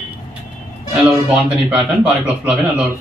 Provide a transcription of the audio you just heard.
நல்ல ஒரு பாந்தனி பேட்டர்ன், பாடிக்குள்ள ஃபுல்லாகவே நல்ல ஒரு